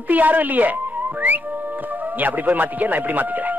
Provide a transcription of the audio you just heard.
யாரும் இல்லையே. நீ அப்படி போய் மாத்திக்க, நான் இப்படி மாத்திக்கிறேன்.